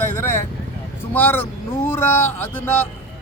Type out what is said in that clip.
ಇದ್ದಾರೆ. ಸುಮಾರು 116.